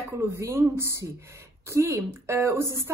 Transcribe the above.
Século XX, que os